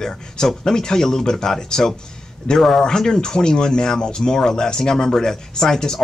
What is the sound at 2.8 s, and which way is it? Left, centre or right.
Speech, centre.